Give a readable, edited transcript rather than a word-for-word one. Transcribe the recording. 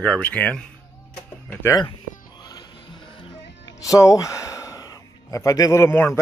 Garbage can right there. So if I did a little more